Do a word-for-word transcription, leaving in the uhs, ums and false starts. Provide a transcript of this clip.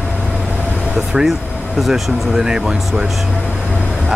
The three positions of the enabling switch.